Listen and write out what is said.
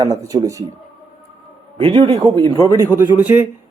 জানাতে চলেছি। ভিডিওটি খুব ইনফরমেটিভ হতে চলেছে।